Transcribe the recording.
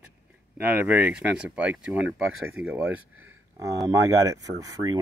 Not a very expensive bike, 200 bucks I think it was. I got it for free.